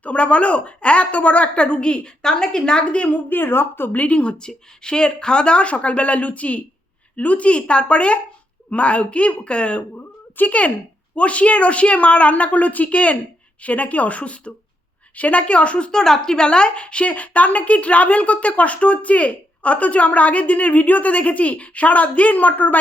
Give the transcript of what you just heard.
তোমরা বলো, এত বড় একটা রুগী, তার নাকি নাক দিয়ে মুখ দিয়ে রক্ত ব্লিডিং হচ্ছে। সে খাওয়া দাওয়া সকালবেলা লুচি লুচি, তারপরে কি চিকেন কষিয়ে রসিয়ে মা রান্না করলো চিকেন। সে নাকি অসুস্থ, সে নাকি অসুস্থ। রাত্রিবেলায় তার নাকি ট্রাভেল করতে কষ্ট হচ্ছে। অথচ আমরা আগের দিনের ভিডিওতে দেখেছি সারা দিন মোটর।